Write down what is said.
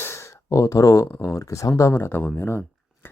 더러 이렇게 상담을 하다 보면은.